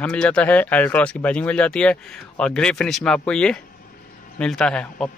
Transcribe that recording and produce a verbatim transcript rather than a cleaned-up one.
मिल जाता है, अल्ट्रॉस की बैजिंग मिल जाती है और ग्रे फिनिश में आपको ये मिलता है। और।